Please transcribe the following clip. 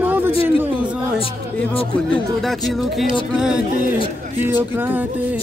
Mundo de ilusões e vou colher tudo aquilo que eu plantei, que eu plantei.